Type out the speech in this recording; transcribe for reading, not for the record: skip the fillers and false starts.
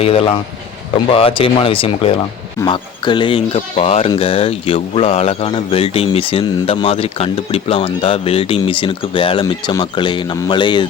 இதெல்லாம் ரொம்ப ஆச்சரியமான விஷயம் மக்களே இதெல்லாம். மக்களே இங்கே பாருங்க, எவ்வளோ அழகான வெல்டிங் மிஷின். இந்த மாதிரி கண்டுபிடிப்புலாம் வந்தால் வெல்டிங் மிஷினுக்கு வேலை மிச்சம் மக்களே. நம்மளே.